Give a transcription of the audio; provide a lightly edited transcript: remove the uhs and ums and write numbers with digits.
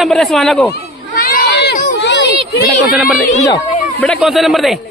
Number है सुहाना को? बेटा कौन सा नंबर दे? रुक जाओ बेटा, कौन सा नंबर दे?